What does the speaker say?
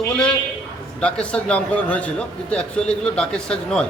বলে ডাকের সাজ নামকরণ হয়েছিল, কিন্তু অ্যাকচুয়ালি এগুলো ডাকের সাজ নয়।